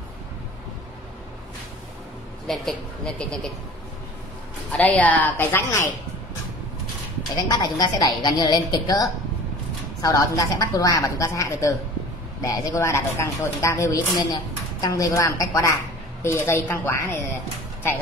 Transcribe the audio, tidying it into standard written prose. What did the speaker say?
Lên kịch, lên kịch, lên kịch. Ở đây cái rãnh này, cái rãnh bắt này chúng ta sẽ đẩy gần như là lên kịch cỡ. Sau đó chúng ta sẽ bắt curoa và chúng ta sẽ hạ từ từ để dây curoa đạt độ căng thôi. Chúng ta lưu ý không nên căng dây curoa một cách quá đà, khi dây căng quá thì chạy.